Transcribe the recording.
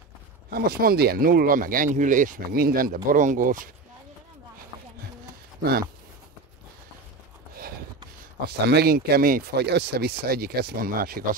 Hát most mond ilyen nulla, meg enyhülés, meg minden, de borongós. Nem. Aztán megint kemény fagy, össze-vissza egyik ezt mond, másik azt.